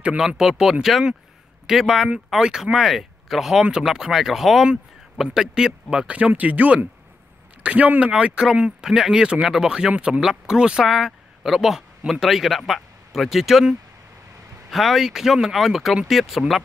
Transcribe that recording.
ចំនួនប៉ុលពតអញ្ចឹងគេបានឲ្យខ្មែរក្រហមសម្រាប់ខ្មែរក្រហមបន្តិចទៀតបើខ្ញុំជាយួនខ្ញុំនឹងឲ្យក្រុមភ្នាក់ងារសម្ងាត់របស់ខ្ញុំសម្លាប់គ្រួសាររបស់មន្ត្រីគណៈបកប្រជាជនហើយខ្ញុំនឹងឲ្យមួយក្រុមទៀតសម្លាប់។